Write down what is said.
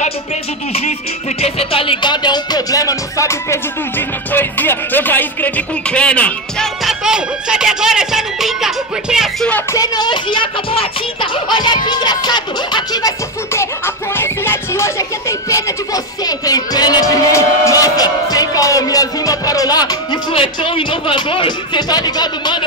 Sabe o peso do giz, porque cê tá ligado, é um problema. Não sabe o peso do giz na poesia, eu já escrevi com pena. Então tá bom, sabe agora já não brinca, porque a sua pena hoje acabou a tinta. Olha que engraçado, aqui vai se fuder. A poesia de hoje aqui tem pena de você. Tem pena de mim? Nossa, sem caô, minhas rimas parou lá. Isso é tão inovador, cê tá ligado, mano?